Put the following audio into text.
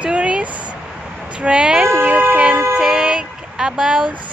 Tourist train you can take about.